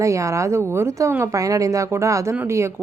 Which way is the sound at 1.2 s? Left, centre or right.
Right.